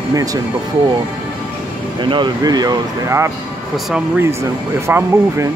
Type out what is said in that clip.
Mentioned before in other videos that I, for some reason, if I'm moving